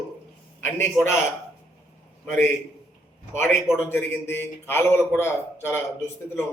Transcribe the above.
అన్నీ కూడా మరి పాడైపోవడం జరిగింది. కాలువలు కూడా చాలా దుస్థితిలో.